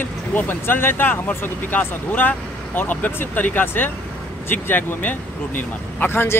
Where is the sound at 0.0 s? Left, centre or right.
Left.